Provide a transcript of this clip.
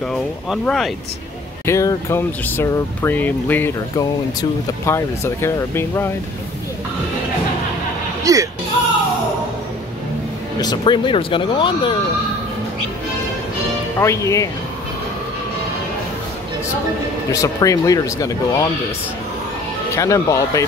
Go on rides. Here comes your Supreme Leader going to the Pirates of the Caribbean ride. Yeah! Your Supreme Leader is gonna go on there. Oh yeah. Your Supreme Leader is gonna go on this. Cannonball, baby.